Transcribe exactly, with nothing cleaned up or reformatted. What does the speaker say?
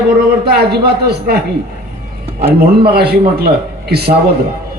बरोबर तर अजिबातच नाही. आणि म्हणून मग अशी म्हटलं की सावध राहा.